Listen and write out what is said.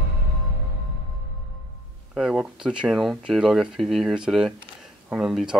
Hey, welcome to the channel, JDog FPV here today. I'm going to be talking